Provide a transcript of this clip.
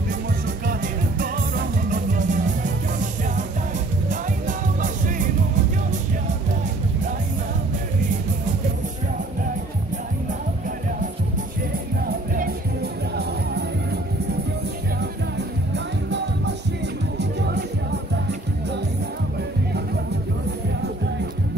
Будемо шукати дорогу додому. Тьоща, дай, дай на машину, тьоща, дай, дай на перину, тьоща, дай, дай на коляску, ще й на пляшку дай. Тьоща, дай, дай на машину, тьоща, дай, дай на перину, тьоща, дай.